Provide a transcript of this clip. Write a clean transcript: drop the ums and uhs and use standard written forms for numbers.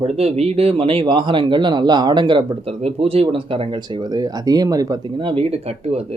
பொழுது வீடு, மனை, வாகனங்கள்ல நல்லா ஆடங்கரப்படுத்துறது, பூஜை புனஸ்காரங்கள் செய்வது, அதே மாதிரி பார்த்திங்கன்னா வீடு கட்டுவது.